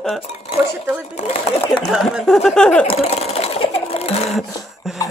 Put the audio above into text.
Хочете лабіринт?